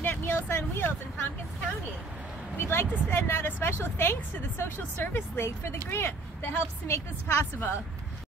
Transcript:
At Meals on Wheels in Tompkins County. We'd like to send out a special thanks to the Social Service League for the grant that helps to make this possible.